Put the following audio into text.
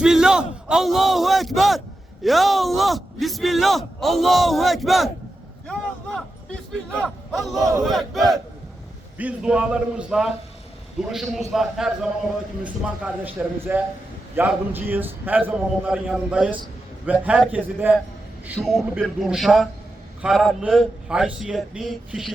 Bismillah, Allahu Ekber. Ya Allah, Bismillah, Allahu Ekber. Ya Allah, Bismillah, Allahu Ekber. Biz dualarımızla, duruşumuzla her zaman oradaki Müslüman kardeşlerimize yardımcıyız. Her zaman onların yanındayız ve herkesi de şuurlu bir duruşa, kararlı, haysiyetli kişi.